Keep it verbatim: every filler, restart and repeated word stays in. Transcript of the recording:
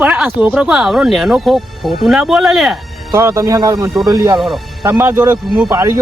પણ આ છોકરો કોઈ આવડો નેનો ખો ખોટું ના બોલે લે. તો તમે હંગાત મને ટોટલ લઈ આલો. તમારા જોડે હું પાડી ગયો.